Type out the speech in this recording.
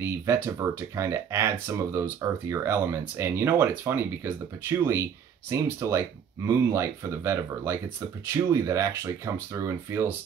The vetiver to kind of add some of those earthier elements. And you know what? It's funny because the patchouli seems to like moonlight for the vetiver. Like it's the patchouli that actually comes through and feels